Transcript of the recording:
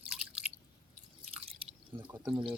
இந்த கொத்தமல்லி.